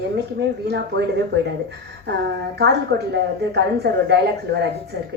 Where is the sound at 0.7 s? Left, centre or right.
Right.